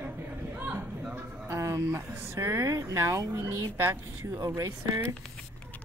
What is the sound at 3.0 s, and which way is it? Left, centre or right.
Speech, right.